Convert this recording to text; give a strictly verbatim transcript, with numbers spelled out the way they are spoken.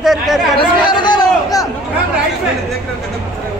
इधर इधर इधर।